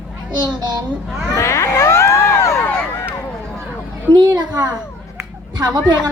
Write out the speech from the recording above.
เพลงแดน นี่แหละค่ะ ถามว่าเพลงอะไร